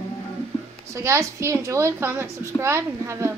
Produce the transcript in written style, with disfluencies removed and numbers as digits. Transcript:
So guys, if you enjoyed, comment, subscribe, and have a